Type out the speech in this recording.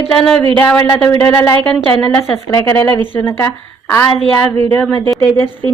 मित्रांनो, व्हिडिओ आवडला तर व्हिडिओला लाईक आणि चॅनलला सबस्क्राईब करायला विसरू नका. आज या व्हिडिओमध्ये तेजस्वी.